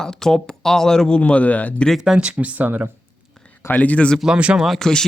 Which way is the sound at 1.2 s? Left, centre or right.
Left.